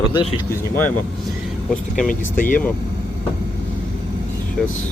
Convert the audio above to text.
Радешечку знімаємо. Ось таке ми дістаємо. Зараз.